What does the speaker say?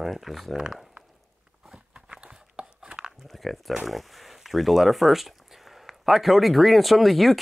Right, is there? Okay, that's everything. Let's read the letter first. Hi, Cody. Greetings from the UK.